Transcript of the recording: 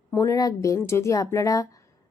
মনে রাখবেন, যদি আপনারা